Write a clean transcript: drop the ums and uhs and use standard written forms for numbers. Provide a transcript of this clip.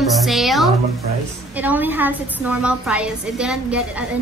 Sale. Normal price. It only has its normal price. It didn't get it at